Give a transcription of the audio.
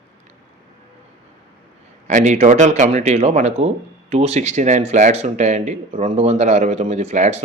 And ఈ total కమ్యూనిటీలో మనకు 269 ఫ్లాట్స్ ఉంటాయండి. 269 ఫ్లాట్స్.